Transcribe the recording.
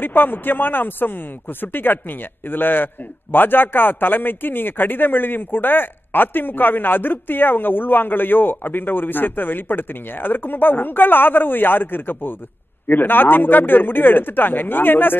குறிப்பா முக்கியமான அம்சம் சுட்டி காட்டினீங்க. இதுல பாஜக தலைமைக்கு நீங்க கடிதம் எழுதியும் கூட அதிமுகவின் அதிருப்தியை அவங்க உள்வாங்கலையோ அப்படின்ற ஒரு விஷயத்தை வெளிப்படுத்தினீங்க. அதற்கு முன்பா உங்கள் ஆதரவு யாருக்கு இருக்க போகுது? அதிமுக இப்படி ஒரு முடிவை எடுத்துட்டாங்க, நீங்க என்ன?